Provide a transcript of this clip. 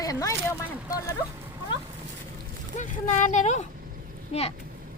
แหมน้อยเดียวมาแหมต้นแล้วดู เอาละ น่าขนาดเนี่ยดู เนี่ย